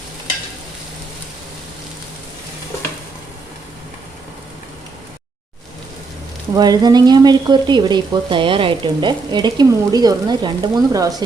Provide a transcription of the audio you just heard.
വഴുതനങ്ങ മെഴുക്കുവരട്ടി ഇവിടെ ഇപ്പോൾ തയ്യാറായിട്ടുണ്ട്. ഇടയ്ക്ക് മൂടി തുറന്ന് 2-3 പ്രാവശ്യം.